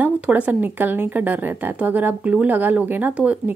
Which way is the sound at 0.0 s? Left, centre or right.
Right.